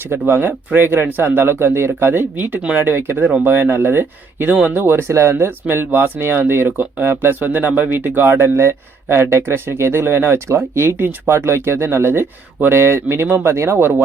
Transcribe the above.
கட்டுவாங்க. ஃப்ரேக்ரன்ஸும் அந்த அளவுக்கு வந்து இருக்காது. வீட்டுக்கு முன்னாடி வைக்கிறது ரொம்பவே நல்லது. இதுவும் வந்து ஒரு சில வந்து ஸ்மெல் வாசனையாக வந்து இருக்கும். ப்ளஸ் வந்து நம்ம வீட்டு கார்டனில் டெக்கரேஷனுக்கு எதுல வேணால் வச்சுக்கலாம். 8 இன்ச் பாட்டில் வைக்கிறது நல்லது. ஒரு மினிமம் பார்த்தீங்கன்னா ஒரு